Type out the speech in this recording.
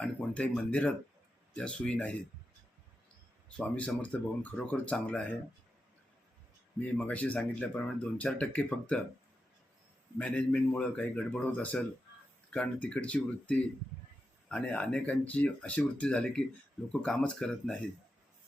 आणि कोणत्याही मंदिरात त्या सोयी नाहीत. स्वामी समर्थ भवन खरोखर चांगलं आहे. मी मगाशी सांगितल्याप्रमाणे 2-4% फक्त मॅनेजमेंटमुळं काही गडबड होत असेल, कारण तिकडची वृत्ती आणि अनेकांची अशी वृत्ती झाली की लोक कामच करत नाहीत.